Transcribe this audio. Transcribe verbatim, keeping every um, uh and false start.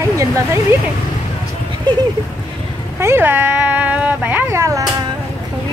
Thấy nhìn là thấy biết rồi. Thấy là bẻ ra là.